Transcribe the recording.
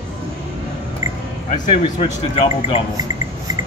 I say we switch to double double.